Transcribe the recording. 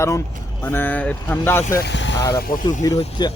কারণ মানে ঠান্ডা আছে আর প্রচুর ভিড় হচ্ছে।